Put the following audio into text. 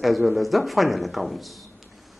as well as the final accounts.